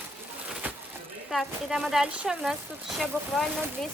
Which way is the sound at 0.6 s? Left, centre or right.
Centre.